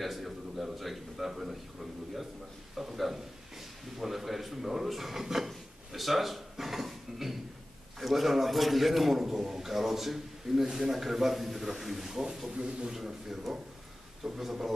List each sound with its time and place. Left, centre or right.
0.0 s speech: centre
2.7 s a sound: centre
4.0 s drawer open or close: centre
8.0 s a man's voice: centre
12.4 s speech: right
12.9 s a man's voice: centre